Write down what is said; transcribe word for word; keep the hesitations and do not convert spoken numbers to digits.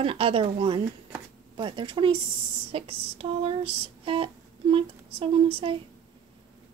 One other one, but they're twenty-six dollars at Michael's, I wanna say.